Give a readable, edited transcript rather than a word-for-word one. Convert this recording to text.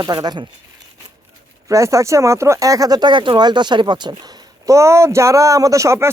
টাকা। দেখেন, প্রাইস থাকছে মাত্র 1000 টাকা, একটা রয়্যাল টাচ শাড়ি পাচ্ছেন। তো যারা আমাদের শপে।